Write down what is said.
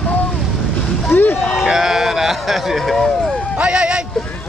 Caralho. Ai, ai, ai.